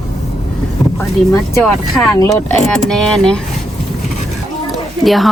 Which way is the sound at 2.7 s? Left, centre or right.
Centre.